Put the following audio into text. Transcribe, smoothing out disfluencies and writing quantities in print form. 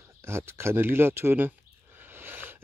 Er hat keine lila Töne.